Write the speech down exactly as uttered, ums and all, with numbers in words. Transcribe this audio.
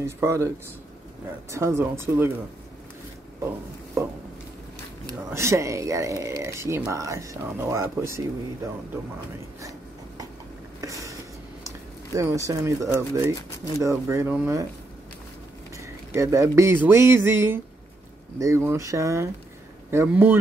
These products. Got tons of them too. Look at them. Boom, boom. You know, she ain't got that sea moss. I don't know why I put seaweed. Don't, don't mind me. Then we I need to update. Need to upgrade on that. Got that Beast Weezy. They gonna shine. That.